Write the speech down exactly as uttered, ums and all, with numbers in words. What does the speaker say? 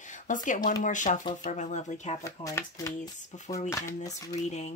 Let's get one more shuffle for my lovely Capricorns, please, before we end this reading.